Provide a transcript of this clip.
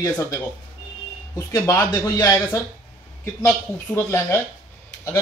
ये सर देखो, उसके बाद देखो ये आएगा सर, कितना खूबसूरत लहंगा है। अगर।